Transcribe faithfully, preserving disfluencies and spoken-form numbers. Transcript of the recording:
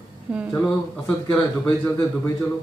चलो असद कह रहा है दुबई चलते हैं, दुबई चलो।